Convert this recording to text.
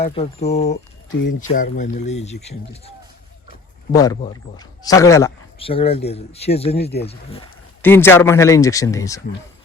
काय करतो, 3-4 महिन्याला इंजेक्शन देतो. बर बर बर सगळ्याला? सगळ्याला द्यायचं, शेजणीच द्यायचं. 3-4 महिन्याला इंजेक्शन द्यायचं.